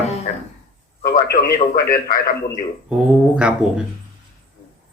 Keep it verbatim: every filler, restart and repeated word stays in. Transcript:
เพราะว่าช่วงนี้ผมก็เดินสายทำบุญอยู่ โอ้ครับผม